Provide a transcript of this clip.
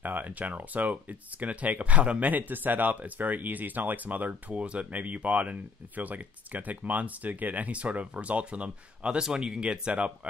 In general. So it's going to take about a minute to set up. It's very easy. It's not like some other tools that maybe you bought and it feels like it's going to take months to get any sort of results from them. This one you can get set up.